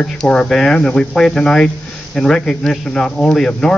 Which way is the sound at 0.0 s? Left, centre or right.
Centre.